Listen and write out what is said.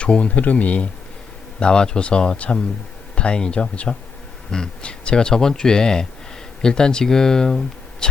좋은 흐름이 나와줘서 참 다행이죠. 그죠? 제가 저번 주에 일단 지금